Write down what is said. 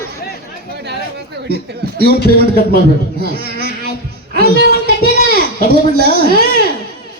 ಇವನ್ payment cut ಮಾಡ್ಬೇಡ್ರಿ. ಹಾ. ಅವ್ನ ಕಟ್ಟಿಲ್ಲ. ಕಟ್ದ ಬಿಡ್ಲಾ? ಹಾ.